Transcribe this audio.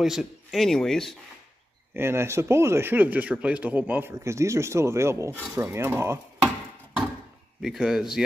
Replace it anyways, and I suppose I should have just replaced the whole muffler because these are still available from Yamaha, because